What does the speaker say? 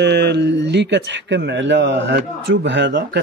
اللي كتحكم على هاد الثوب هذا.